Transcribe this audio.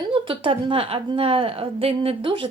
Ну, тут один не дуже.